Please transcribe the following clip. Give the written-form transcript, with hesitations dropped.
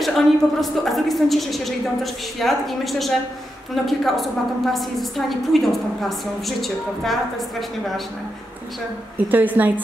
Że oni po prostu, a z drugiej strony cieszę się, że idą też w świat i myślę, że no kilka osób ma tą pasję i zostanie, pójdą z tą pasją w życie, prawda? To jest strasznie ważne. Także. I to jest.